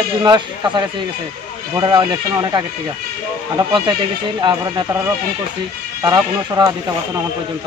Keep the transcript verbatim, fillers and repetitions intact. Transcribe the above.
দুই মাস কাছাকাছি হয়ে গেছে ভোটের ইলেকশন অনেক আগের থেকে। আমরা পঞ্চায়েতে গেছি, তারপরে নেতারাও ফোন করছি, তারাও কোনো সরা দিতে পারছে না এখন পর্যন্ত।